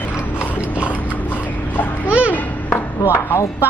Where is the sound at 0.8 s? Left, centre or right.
Left.